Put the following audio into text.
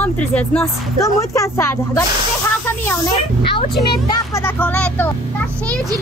Nossa, tô muito cansada. Agora tem que ferrar o caminhão, né? A última etapa da coleta, ó, tá cheio de